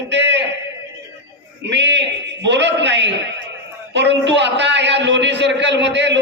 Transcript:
मुद्दे मी बोलत नाही, परंतु आता या लोणी सर्कलमध्ये.